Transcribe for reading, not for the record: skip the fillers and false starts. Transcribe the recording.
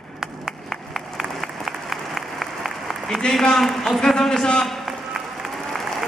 1年間お疲れ様でした。